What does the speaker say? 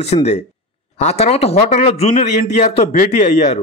తెలిసిందే. ఆ తర్వాత హోటల్లో జూనియర్ ఎన్టీఆర్తో భేటీ అయ్యారు.